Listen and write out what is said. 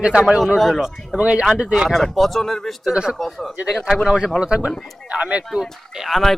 কাছে আমার অনুরোধ রইল এবং এই আন্টি থেকে খাবেন। পচনের বিষটা। দর্শক যে দেখেন থাকবেন, অবশ্যই ভালো থাকবেন। আমি একটু আনার।